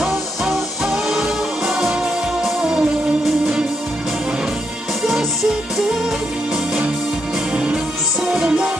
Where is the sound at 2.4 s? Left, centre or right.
Centre.